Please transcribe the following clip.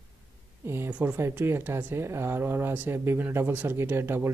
452 একটা আছে, আর আরও আছে বিভিন্ন ডাবল সার্কিটের ডাবল।